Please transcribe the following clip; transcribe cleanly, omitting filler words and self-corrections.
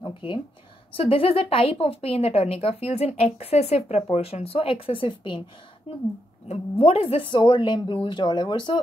Okay, so this is the type of pain that Arnica feels in excessive proportion. So excessive pain. What is this sore limb bruised all over? So